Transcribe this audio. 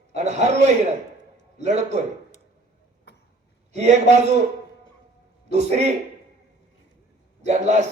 आणि हरलोही नाही, लढतोय. ही एक बाजू. दुसरी, ज्यांना